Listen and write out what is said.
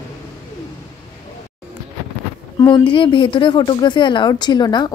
মন্দিরের ভেতরে photography allowed ছিল না।